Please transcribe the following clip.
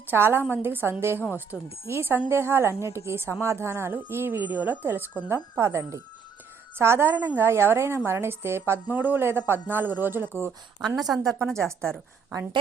చాలామందికి సందేహం వస్తుంది. ఈ సందేహాలన్నిటికీ సమాధానాలు ఈ వీడియోలో తెలుసుకుందాం పదండి. సాధారణంగా ఎవరైనా మరణిస్తే 13 లేదా 14 రోజులకు అన్న సంతర్పణ చేస్తారు. అంటే